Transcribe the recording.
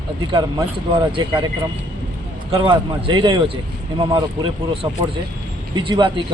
અધિકાર મંચ દ્વારા જે કાર્યક્રમ કરવામાં જઈ રહ્યો છે એમાં મારો પૂરેપૂરો સપોર્ટ છે. બીજી વાત એ.